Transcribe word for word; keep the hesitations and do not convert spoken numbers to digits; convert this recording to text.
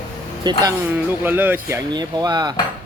ที่ตั้งลูก roller เฉียงอย่างนี้เพราะว่า